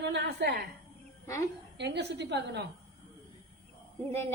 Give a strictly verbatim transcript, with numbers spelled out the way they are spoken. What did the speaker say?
ஆசை? ஆ? எங்க சுத்தி பார்க்கணும்? இந்த.